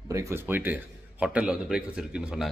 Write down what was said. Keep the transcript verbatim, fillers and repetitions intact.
Breakfast போயிட்டு ஹோட்டலில் வந்து பிரேக்ஃபாஸ்ட் இருக்குன்னு சொன்னாங்க.